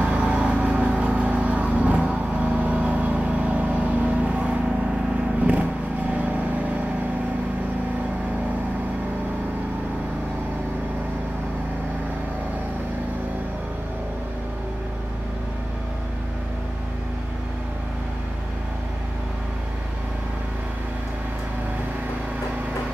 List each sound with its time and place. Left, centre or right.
0.0 s vehicle: centre
6.1 s vehicle: right